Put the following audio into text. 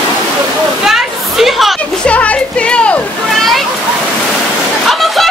Guys, it's too hot. Michelle, how do you feel? Great. Oh my God.